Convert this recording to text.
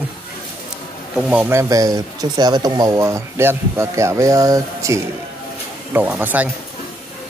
Tông màu hôm nay em về chiếc xe với tông màu đen và kẻ với chỉ đỏ và xanh.